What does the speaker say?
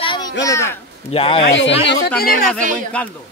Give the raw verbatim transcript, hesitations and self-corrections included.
Ya, gallo viejo también hace buen caldo.